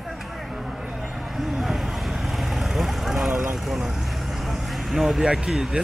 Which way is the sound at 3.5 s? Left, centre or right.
Centre.